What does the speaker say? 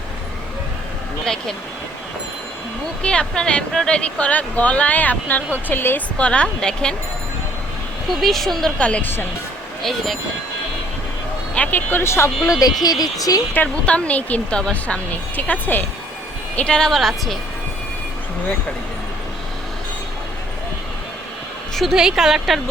দেখেন, বুকে আপনার এমব্রয়ডারি করা, গলায় আপনার হচ্ছে লেস করা। দেখেন, খুবই সুন্দর কালেকশন। এই যে দেখেন, এক এক করে সবগুলো দেখিয়ে দিচ্ছি। এটার বুতাম নেই কিন্তু আবার সামনে, ঠিক আছে? এটার আবার আছে। শুধু একটা ডিজাইন। শুধু এই কালারটার।